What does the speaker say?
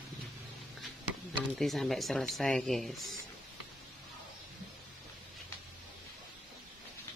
Nanti sampai selesai, guys.